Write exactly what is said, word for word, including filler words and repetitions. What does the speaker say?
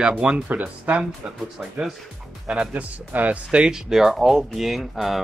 We have one for the stem that looks like this. And at this uh, stage, they are all being uh,